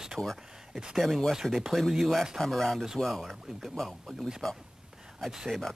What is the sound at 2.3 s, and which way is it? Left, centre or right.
Speech, centre.